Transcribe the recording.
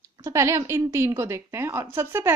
तो पहले हम इन तीन को देखते हैं और सबसे पहले।